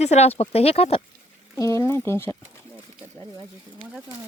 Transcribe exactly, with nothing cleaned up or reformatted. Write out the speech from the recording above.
तिसरा फक्त हे खातात, येईल नाही टेन्शन.